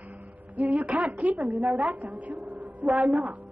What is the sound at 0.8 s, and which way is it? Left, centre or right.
A woman's voice, right.